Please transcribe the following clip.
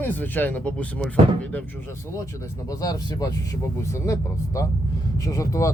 Ну і, звичайно, бабуся Мольфарка йде в чуже село чи десь на базар, всі бачать, що бабуся непроста, що жартувати.